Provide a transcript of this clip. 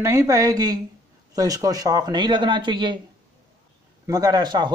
नहीं बहेगी तो इसको शॉक नहीं लगना चाहिए, मगर ऐसा।